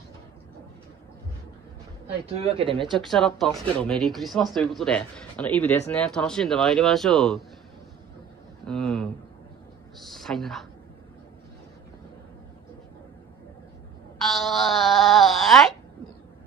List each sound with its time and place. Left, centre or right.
2.4 s speech: right
2.9 s speech: centre
8.6 s a woman's voice: centre
14.2 s speech: centre